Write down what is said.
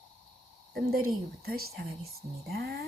뜸들이기부터 시작하겠습니다.